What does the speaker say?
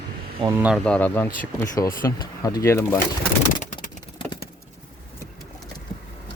Onlar da aradan çıkmış olsun. Hadi gelin bak.